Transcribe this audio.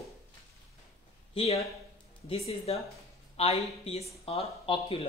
Here this is the eyepiece or ocular.